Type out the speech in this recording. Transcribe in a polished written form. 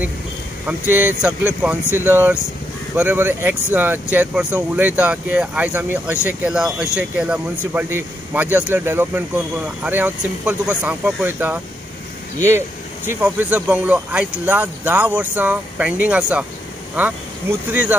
आमचे सगळे कावन्सिलर्स बरे बरे एक्स चेअरपर्सन उलयता की आयज आमी अशें केलां अशें केलां, मुन्सिपाल्टी म्हाजे असलें डेवलपमेंट करून करून. अरे हांव सिंपल तुका सांगपाक पळयता, हे chief officer bungalow आयज लास्ट 10 वर्सां पेंडींग आसा. आं, मुत्री.